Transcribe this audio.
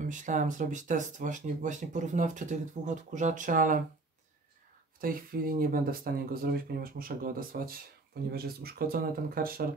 Myślałem zrobić test właśnie porównawczy tych dwóch odkurzaczy, ale w tej chwili nie będę w stanie go zrobić, ponieważ muszę go odesłać, ponieważ jest uszkodzony ten Kärcher.